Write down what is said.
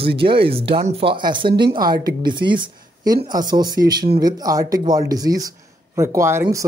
Procedure is done for ascending aortic disease in association with aortic valve disease requiring